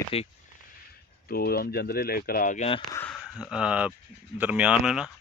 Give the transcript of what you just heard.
थी, तो हम जंदरे लेकर आ गए हैं। दरमियान में ना।